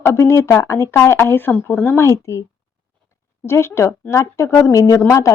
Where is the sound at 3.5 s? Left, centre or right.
Left.